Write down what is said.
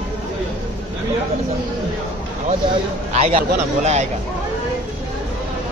आएगा, रुको ना, बोला आएगा।